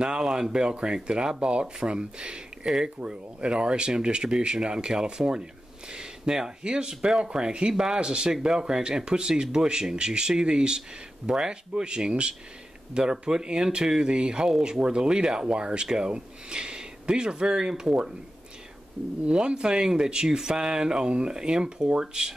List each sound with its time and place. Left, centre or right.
0.0 s speech: right
19.2 s speech: right